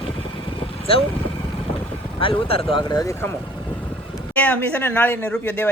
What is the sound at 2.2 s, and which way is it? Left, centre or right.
Speech, centre.